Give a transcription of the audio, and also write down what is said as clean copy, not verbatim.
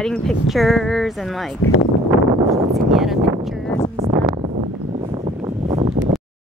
Wedding pictures and like quinceañera pictures and stuff.